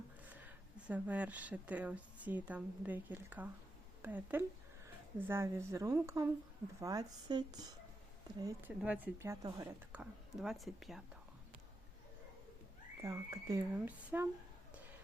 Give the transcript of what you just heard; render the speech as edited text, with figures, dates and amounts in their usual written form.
Завершити ось ці там декілька петель за візерунком 23, 25 рядка. 25-го. Так, дивимося.